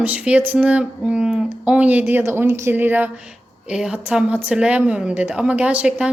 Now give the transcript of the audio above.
Fiyatını 17 ya da 12 lira, tam hatırlayamıyorum dedi. Ama gerçekten.